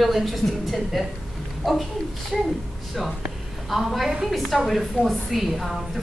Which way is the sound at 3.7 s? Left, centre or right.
Centre.